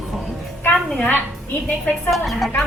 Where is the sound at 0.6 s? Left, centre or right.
Left.